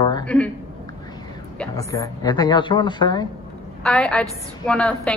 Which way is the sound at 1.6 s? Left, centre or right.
Centre.